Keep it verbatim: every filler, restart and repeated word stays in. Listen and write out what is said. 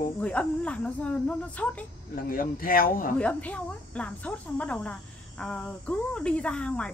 Người âm làm nó nó nó sốt đấy. Là người âm theo hả? Người âm theo ấy, làm sốt xong bắt đầu là uh, cứ đi ra ngoài.